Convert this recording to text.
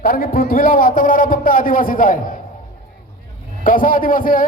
कारण की पृथ्वीला वाचवणारा फक्त आदिवासीच आहे. कसा आदिवासी आहे?